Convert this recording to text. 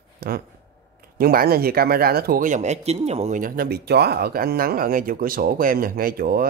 Đó. Nhưng bản này thì camera nó thua cái dòng S9 nha mọi người nha, nó bị chóa ở cái ánh nắng ở ngay chỗ cửa sổ của em nha, ngay chỗ.